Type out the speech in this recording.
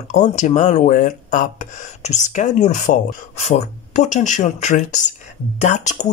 anti-malware app to scan your phone for potential threats that could